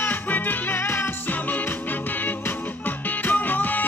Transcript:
We did last summer. Come on.